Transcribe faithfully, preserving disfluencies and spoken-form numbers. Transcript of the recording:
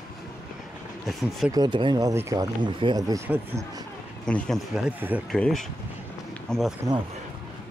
Es sind circa dreiunddreißig Grad ungefähr. Also ich weiß nicht, nicht ganz, wie heiß es aktuell ist, aber es kann auch.